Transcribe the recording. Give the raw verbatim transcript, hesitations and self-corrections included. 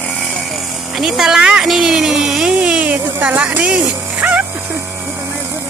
อันนี้ตะละนี่นี่นี่คือตะละนี่